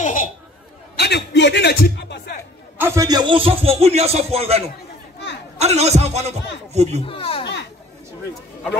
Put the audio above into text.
Wɔ hɔ ɛde deɛ ɔdi n'akyi aba sɛ afei deɛ wo sɔfoɔ, wo nua sɔfoɔ nhwɛ no, ade na ɔsan fa no nkɔma sɔfoɔ bio.